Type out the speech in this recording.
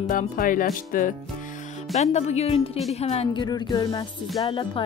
Paylaştı. Ben de bu görüntüleri hemen görür görmez sizlerle paylaştım.